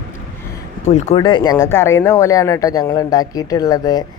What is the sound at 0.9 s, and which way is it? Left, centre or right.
Speech, left.